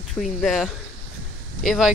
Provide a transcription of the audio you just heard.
Between there. If I